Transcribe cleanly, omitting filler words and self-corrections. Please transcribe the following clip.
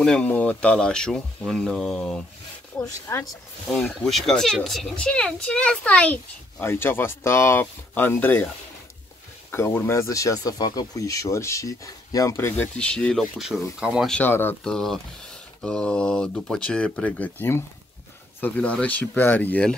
Punem talașul în cușca aceasta. Cine stă aici? Aici va sta Andreea, că urmează și ea să facă puișori și i-am pregătit și ei locușorul. Cam așa arată după ce pregătim. Să vi-l arăt și pe Ariel.